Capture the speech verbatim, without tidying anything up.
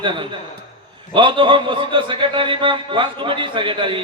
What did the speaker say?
ও তখন মসজিদের সেক্রেটারি বা ওয়াজ কমিটির সেক্রেটারি।